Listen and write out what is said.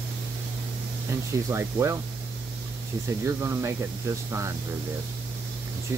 And she's like, well, she said, you're going to make it just fine through this. And she